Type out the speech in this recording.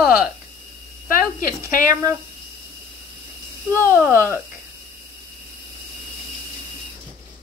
Look. Focus, camera. Look.